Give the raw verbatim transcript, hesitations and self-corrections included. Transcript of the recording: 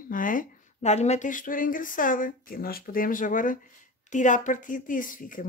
Não é? Dá-lhe uma textura engraçada, que nós podemos agora tirar partido disso. Fica.